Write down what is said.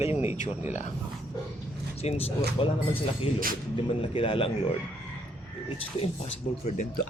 Yung nature nila. Since wala naman sila kay Lord, hindi man nila kilala ang Lord, it's too impossible for them to